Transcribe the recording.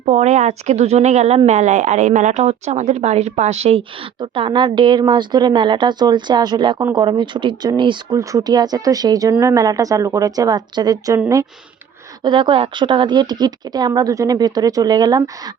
পরে আজকে দুজনে গেলাম মেলায়, আর এই মেলাটা হচ্ছে আমাদের বাড়ির পাশেই। তো টানা 1.5 মাস ধরে মেলাটা চলছে। আসলে এখন গরমের ছুটির জন্য স্কুল ছুটি আছে, তো সেই জন্য মেলাটা চালু করেছে বাচ্চাদের জন্যে। তো দেখো 100 টাকা দিয়ে টিকিট কেটে আমরা দুজনে ভেতরে চলে গেলাম।